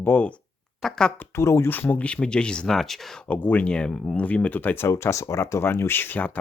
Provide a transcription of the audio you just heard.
Bo taka, którą już mogliśmy gdzieś znać. Ogólnie mówimy tutaj cały czas o ratowaniu świata.